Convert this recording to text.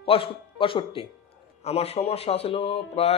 65। আমার সমস্যা ছিল প্রায়।